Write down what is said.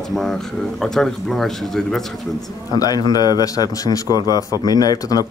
Maar uiteindelijk het belangrijkste is dat je de wedstrijd wint. Aan het einde van de wedstrijd misschien scoort wat minder. Heeft dat dan ook